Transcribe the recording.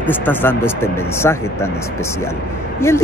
Estás dando este mensaje tan especial. Y el